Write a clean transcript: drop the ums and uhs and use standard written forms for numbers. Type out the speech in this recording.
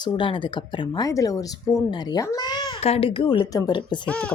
சூடானதுக்கப்புறமா இதில் ஒரு ஸ்பூன் நிறையா கடுகு, உளுத்தம்பருப்பு சேர்த்துக்கோங்க.